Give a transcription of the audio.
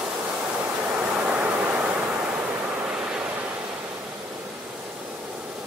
(no speech)